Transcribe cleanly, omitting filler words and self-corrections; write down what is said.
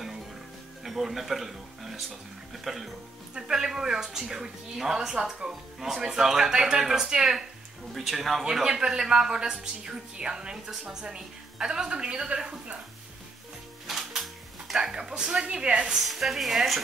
Vodu. Nebo neperlivou, ne neslazenou, neperlivou. Neperlivou jo, s příchutí, no, ale sladkou. No, musí být sladká. Tady to je prostě obyčejná voda. Jemně perlivá voda s příchutí, ale není to slazený. A je to moc dobrý, mě to teda chutná. Tak a poslední věc tady je.